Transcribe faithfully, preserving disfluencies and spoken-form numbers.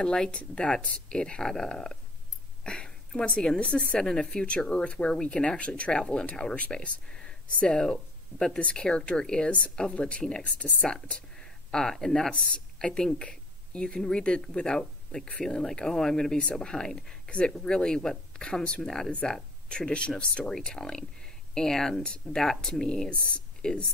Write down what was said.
I liked that it had a, once again, this is set in a future Earth where we can actually travel into outer space. So, but this character is of Latinx descent. Uh, and that's, I think you can read it without like feeling like, oh, I'm gonna be so behind. 'Cause it really, what comes from that is that tradition of storytelling. And that to me is, is